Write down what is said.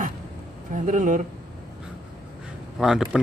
Banter, Lur. Landepen.